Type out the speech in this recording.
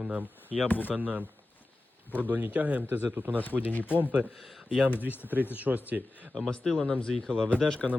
Нам яблука на продольні тяги МТЗ. Тут у нас водяні помпи, ЯМЗ 236 мастила нам заїхала, ВДшка нам.